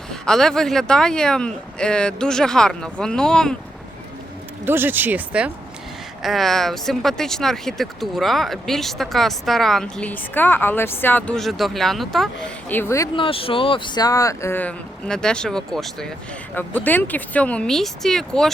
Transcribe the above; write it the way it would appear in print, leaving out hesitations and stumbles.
Але виглядає дуже гарно. Воно дуже чисте. Симпатична архітектура, більш така стара англійська, але вся дуже доглянута і видно, що вся недешево коштує. Будинки в цьому місті коштують.